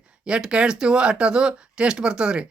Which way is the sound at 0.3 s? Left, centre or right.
Centre.